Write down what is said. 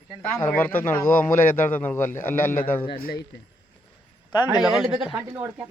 ಅಲ್ಲಿ ಬರ್ತದೆ ನೋಡ್ಗೋ, ಮೂಲೆ ಎದ್ದಾಡ್ತದೆ ನೋಡ್ಗೋ, ಅಲ್ಲಿ ಅಲ್ಲಿ ಅಲ್ಲಿ ಎದ್ದಾಡ್ತದೆ. ಅಲ್ಲೇ ಐತೆ. ತಂದಿಲ್ಲ. ಎಲ್ಲಿ ಬೇಕಾದ್ರೆ ಕಂಟಿನ್ಯೂ ಹೊಡ್ಕೆ.